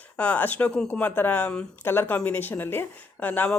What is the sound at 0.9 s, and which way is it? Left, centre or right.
Speech, left.